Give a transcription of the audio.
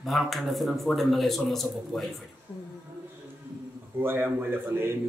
Baxal xel ne feneen foo dem da ngay sonnal sa bopp waaye du faju. Ko aya moy le fana ye.